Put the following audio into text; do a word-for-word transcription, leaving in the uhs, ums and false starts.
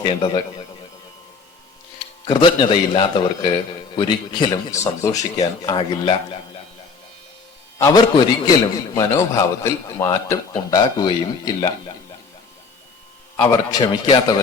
േണ്ടത്. കൃതജ്ഞതയില്ലാത്തവർക്ക് ഒരിക്കലും സന്തോഷിക്കാൻ ആകില്ല. അവർക്കൊരിക്കലും മനോഭാവത്തിൽ മാറ്റം ഉണ്ടാകുകയും ഇല്ല. അവർ ക്ഷമിക്കാത്തവർ.